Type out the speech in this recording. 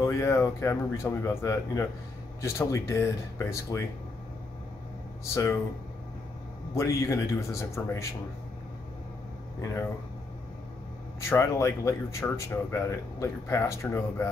Oh yeah, okay, I remember you telling me about that. You know, just totally dead, basically. So what are you going to do with this information? You know, try to like let your church know about it, let your pastor know about